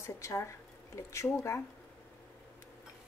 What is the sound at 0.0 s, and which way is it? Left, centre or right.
Speech, left.